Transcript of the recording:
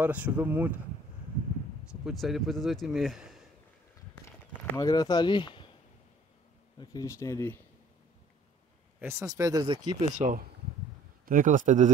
Horas, choveu muito. Só pude sair depois das 8:30. A Magra tá ali. Olha o que a gente tem ali. Essas pedras aqui, pessoal. Tem aquelas pedras.